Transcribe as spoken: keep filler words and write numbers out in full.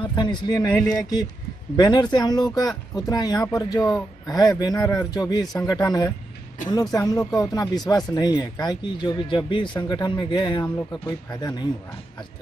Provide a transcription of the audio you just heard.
समर्थन इसलिए नहीं लिया कि बैनर से हम लोग का उतना यहाँ पर जो है बैनर और जो भी संगठन है उन लोग से हम लोग का उतना विश्वास नहीं है। काहे कि जो भी जब भी संगठन में गए हैं हम लोग का कोई फायदा नहीं हुआ है आज तक।